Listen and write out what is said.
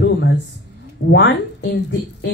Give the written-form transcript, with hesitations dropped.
Diplomas, one in